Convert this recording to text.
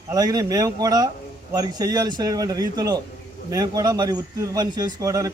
అలాగనే మేము కూడా వారికి చేయాల్సినటువంటి రీతిలో మేము కూడా మరి వృత్తి పని చేసుకోవడానికి.